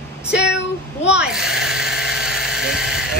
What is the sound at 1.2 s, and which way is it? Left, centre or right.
Electric toothbrush, centre.